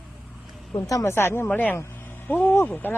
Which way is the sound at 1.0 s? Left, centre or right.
Left.